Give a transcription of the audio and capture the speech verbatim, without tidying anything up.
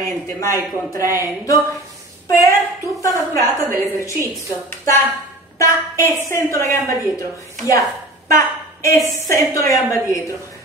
Mai contraendo, per tutta la durata dell'esercizio. Ta, ta e sento la gamba dietro, ya, pa e sento la gamba dietro.